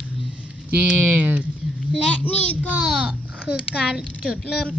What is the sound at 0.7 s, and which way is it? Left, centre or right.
Speech, right.